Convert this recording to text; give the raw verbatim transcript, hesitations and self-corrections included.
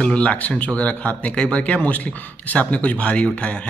Relaxants वगैरह खाते हैं। कई बार क्या है, मोस्टली जैसे आपने कुछ भारी उठाया है।